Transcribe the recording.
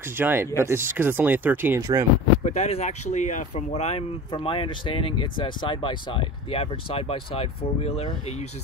Giant, but it's just because it's only a 13-inch rim. But that is actually, from my understanding, it's a side-by-side. The average side-by-side four-wheeler, it uses